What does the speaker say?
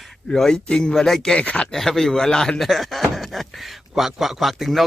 ร้อยจริงมาได้แก้ขัดนะไปหัวลานนะ ขวักขวักขวักถึงน้อง